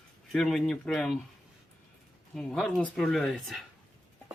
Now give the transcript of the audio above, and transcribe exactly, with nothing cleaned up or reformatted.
Фірми Дніпро-М. Ну, гарно справляється.